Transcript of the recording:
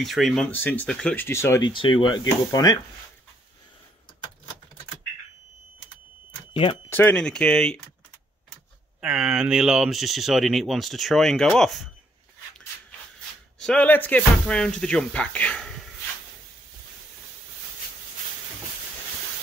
3 months since the clutch decided to give up on it. Yep, turning the key, and the alarm's just deciding it wants to try and go off. So let's get back round to the jump pack.